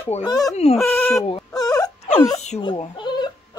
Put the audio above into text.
Ну все. Ну все.